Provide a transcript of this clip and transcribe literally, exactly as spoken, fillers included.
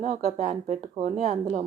ఒక ప్యాన్ పెట్టుకొని అందులో.